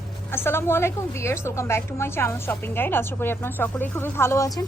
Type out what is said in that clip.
আসসালামু আলাইকুম viewers, welcome back to my channel shopping guide. আশা করি আপনারা সকলেই খুবই ভালো আছেন।